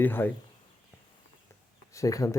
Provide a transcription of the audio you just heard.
হয়। সেখান থেকে।